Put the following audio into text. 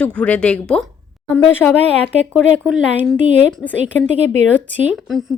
ঘুরে দেখব। আমরা সবাই এক এক করে এখন লাইন দিয়ে এখান থেকে বেরোচ্ছি।